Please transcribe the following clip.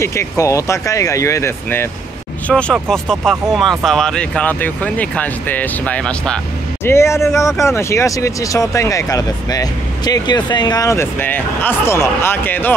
結構お高いがゆえですね、少々コストパフォーマンスは悪いかなというふうに感じてしまいました。JR 側からの東口商店街からですね、京急線側のですね、アストのアーケードを